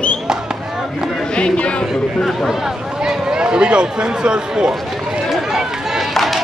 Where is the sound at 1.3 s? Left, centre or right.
Left.